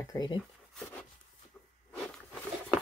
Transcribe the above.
Decorated.